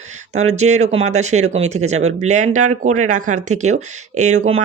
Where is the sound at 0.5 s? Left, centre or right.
Right.